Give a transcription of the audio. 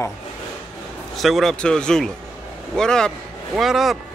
Say what up to Azula. What up? What up?